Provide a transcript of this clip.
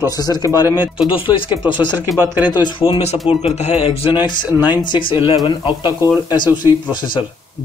Processor के बारे में। तो दोस्तों इसके प्रोसेसर की बात करें तो इस फोन में सपोर्ट करता है Exynos 9611 octa core SoC processor.